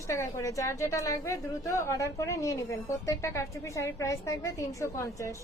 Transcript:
টাকা করে। যার যেটা লাগবে দ্রুত অর্ডার করে নিয়ে নেবেন। প্রত্যেকটা কারচুপি শাড়ির প্রাইস থাকবে 350।